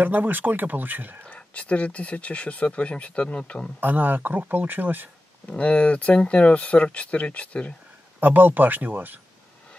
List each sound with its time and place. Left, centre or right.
0.0 s speech: right
1.2 s speech: left
3.8 s speech: right
5.5 s speech: left
8.2 s speech: right